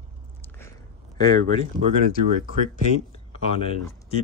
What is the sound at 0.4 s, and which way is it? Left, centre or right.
Biting, centre.